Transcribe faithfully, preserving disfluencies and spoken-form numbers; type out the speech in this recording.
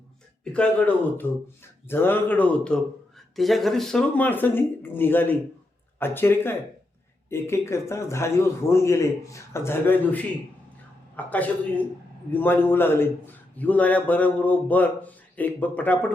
पिकाकडं होतं, जनावराकडं होतं, त्याच्या घरी सर्व माणसं नि निघाली. आश्चर्य काय, एक एक करता दहा दिवस होऊन गेले आणि दहाव्या दिवशी आकाशातून विमान येऊ लागले. येऊन आल्याबरोबर एक पटापट.